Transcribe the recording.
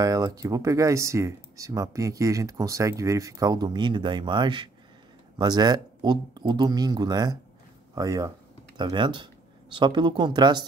Ela aqui. Vou pegar esse mapinha aqui, a gente consegue verificar o domínio da imagem, mas é o domingo, né? Aí, ó, tá vendo? Só pelo contraste.